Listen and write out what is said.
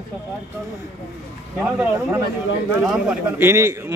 इन्हीं।